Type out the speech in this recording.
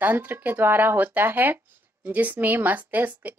तंत्र के द्वारा होता है, जिसमें मस्तिष्क।